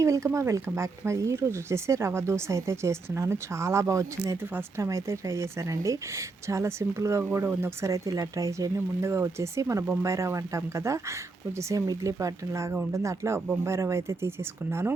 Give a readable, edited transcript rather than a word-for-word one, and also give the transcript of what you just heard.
Welcome back to my. ఈ రోజు వచ్చేసి రవ దోశ అయితే చేస్తున్నాను. చాలా బాగా వచ్చింది. అయితే ఫస్ట్ టైం అయితే ట్రై చేశానండి. చాలా సింపుల్గా కూడా ఉంది. ఒకసారి అయితే ఇలా ట్రై చేయండి. ముందుగా వచ్చేసి మన బొంబాయి రవ్వ అంటాం కదా, కొంచెం సేమ్ ఇడ్లీ ప్యాటర్న్ లాగా ఉంటుంది. అట్లా బొంబాయి రవ్వ అయితే తీసేసుకున్నాను.